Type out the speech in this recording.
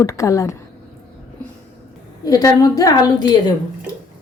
Food colour. এটার মধ্যে আলু দিয়ে দেব।